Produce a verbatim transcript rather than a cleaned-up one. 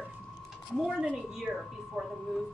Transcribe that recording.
More than a year before the move.